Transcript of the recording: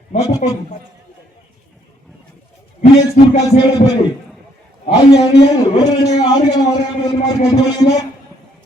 மற்றும் PS Durga Sevalaperi ஆகிய அணிகள் உடனடியாக ஆடுகளம் வருமாறு கேட்டுக்கொள்கிறோம்.